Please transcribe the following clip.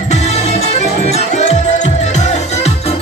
(no speech)